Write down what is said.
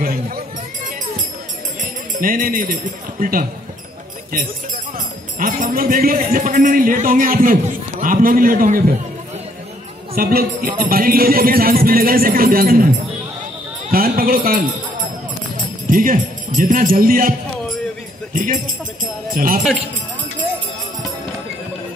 करेंगे। नहीं नहीं नहीं, उल्टा। यस, आप सब लोग देख लो कैसे पकड़ना, नहीं लेट होंगे आप लोग ही लेट होंगे फिर। सब लोग, बाकी लोगों को भी चांस मिलेगा, सब लोग ध्यान से। कान पकड़ो, कान। ठीक है, जितना जल्दी आप, ठीक है, चलो। आप।